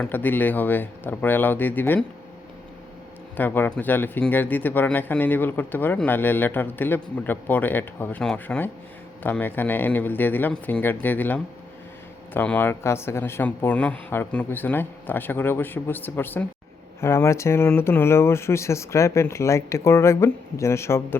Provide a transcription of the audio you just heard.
দিলেই হবে। তারপর অ্যালাউ দিয়ে দিবেন। তারপর আপনি চাইলে ফিঙ্গার দিতে পারেন, এখানে এনেবল করতে পারেন, নাহলে লেটার দিলে ওটা পরে অ্যাড হবে, সমস্যা নাই। তো আমি এখানে এনেবল দিয়ে দিলাম, ফিঙ্গার দিয়ে দিলাম। তো আমার কাজ এখানে সম্পূর্ণ, আর কোনো কিছু নাই। তো আশা করি অবশ্যই বুঝতে পারছেন। আর আমার চ্যানেল নতুন হলে অবশ্যই সাবস্ক্রাইব অ্যান্ড লাইকটা করে রাখবেন, যেন সব।